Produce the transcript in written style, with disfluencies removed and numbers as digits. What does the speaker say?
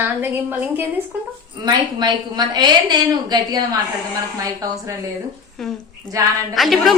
అంటే గింబల్ ఇంకేం తీసుకుంటాం? మైక్ మన నేను గట్టిగానే మాట్లాడతాను, మనకు మైక్ అవసరం లేదు. జాన్ అంటే అంటే ఇప్పుడు.